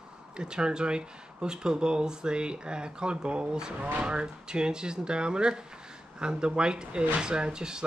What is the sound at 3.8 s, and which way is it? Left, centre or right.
Speech, right.